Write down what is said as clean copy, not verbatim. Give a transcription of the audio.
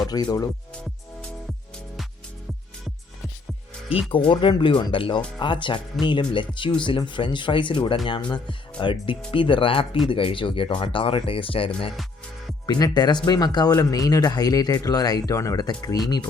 Order ചെയ്തോളൂ. ഈ cordon blue ഉണ്ടല്ലോ, ആ ചട്നിയിലും ലെറ്റ്യൂസിലും ഫ്രഞ്ച് ഫ്രൈസിലൂടെ ഞാൻ ഡിപ്പ് ചെയ്ത് റാപ്പ് ചെയ്ത് കഴിച്ചു നോക്കി കേട്ടോ. അടാറ് ടേസ്റ്റ് ആയിരുന്നേ. പിന്നെ ടെറസ് ബൈ മക്കാവോലെ മെയിൻ ഒരു ഹൈലൈറ്റ് ആയിട്ടുള്ള ഒരു ഐറ്റമാണ് ഇവിടുത്തെ ക്രീമി.